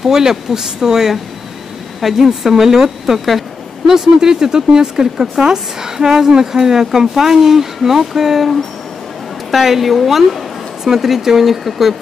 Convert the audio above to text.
Поле пустое. Один самолет только. Ну, смотрите, тут несколько касс разных авиакомпаний. Нок Эйр, Тайлион. Смотрите, у них какой